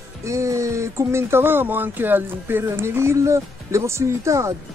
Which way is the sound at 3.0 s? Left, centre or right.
Right.